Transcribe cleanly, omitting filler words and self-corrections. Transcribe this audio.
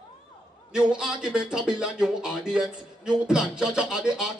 New argument, a build a new audience. New plan, Jah Jah are the art.